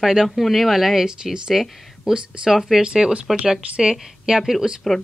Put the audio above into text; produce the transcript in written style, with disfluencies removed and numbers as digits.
फ़ायदा होने वाला है इस चीज़ से, उस सॉफ्टवेयर से, उस प्रोजेक्ट से या फिर उस।